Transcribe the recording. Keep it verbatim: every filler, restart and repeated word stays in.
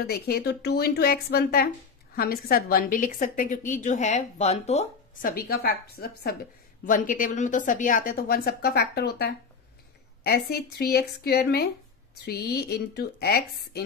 देखें तो two into x बनता है। हम इसके साथ वन भी लिख सकते हैं क्योंकि जो है वन तो सभी का फैक्टर, सब, सब वन के टेबल में तो सभी आते हैं, तो वन सबका फैक्टर होता है। ऐसे three x square में three into x.